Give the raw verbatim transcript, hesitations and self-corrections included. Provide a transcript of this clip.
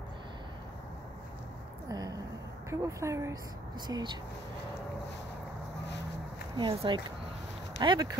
Uh, purple flowers, the sage. Yeah, it's like, I have a